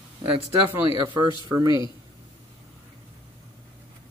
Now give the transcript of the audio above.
That's definitely a first for me.